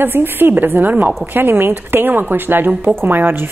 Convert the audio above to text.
Em fibras, é normal, qualquer alimento tem uma quantidade um pouco maior de